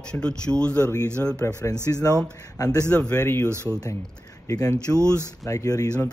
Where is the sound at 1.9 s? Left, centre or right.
Left.